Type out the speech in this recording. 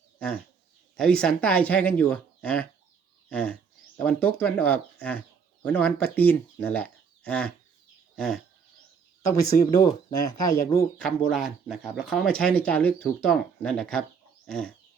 แถวอีสานใต้ใช้กันอยู่ ตะวันตกตะวันออก หัวนอนปะตีนนั่นแหละ ต้องไปสืบดูนะถ้าอยากรู้คำโบราณนะครับ แล้วเขามาใช้ในจารึกถูกต้องนั่นนะครับ